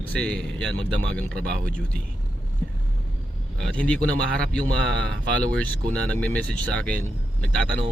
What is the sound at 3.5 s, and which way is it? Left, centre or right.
A man's voice, centre.